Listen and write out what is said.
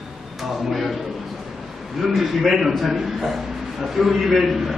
म यो जुन इभेन्ट हुन्छ नि, त्यो इभेन्ट।